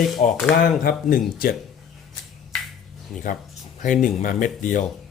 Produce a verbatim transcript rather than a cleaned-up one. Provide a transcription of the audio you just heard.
เลขออกล่างครับ หนึ่งเจ็ด นี่ครับ ให้ หนึ่ง มาเม็ดเดียว